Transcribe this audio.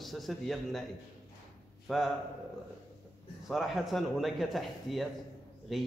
المؤسسة ديال النائب. فصراحة هناك تحديات.